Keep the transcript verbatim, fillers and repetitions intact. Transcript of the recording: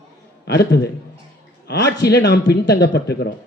அடுத்தது, ஆட்சியில் நாம் பின்தங்கப்பட்டிருக்கிறோம்.